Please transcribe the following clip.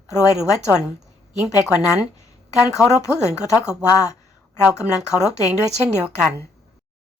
รวยหรือว่าจน ยิ่งไปกว่านั้น การเคารพผู้อื่นก็เท่ากับว่า เรากำลังเคารพตัวเองด้วยเช่นเดียวกัน